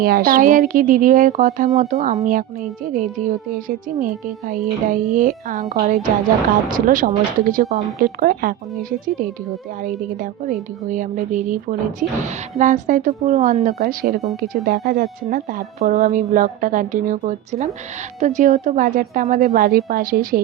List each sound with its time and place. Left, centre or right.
0.0 s speech: right
4.0 s speech: right
9.8 s speech: right